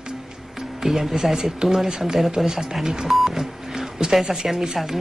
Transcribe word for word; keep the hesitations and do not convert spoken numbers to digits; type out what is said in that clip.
Y ya empieza a decir, tú no eres santero, tú eres satánico, cabrón. Ustedes hacían misas.